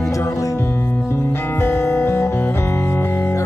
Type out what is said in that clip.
Darling.